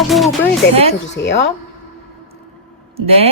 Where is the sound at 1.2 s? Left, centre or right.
Left.